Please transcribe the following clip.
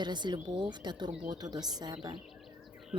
Через любов та турботу до себе.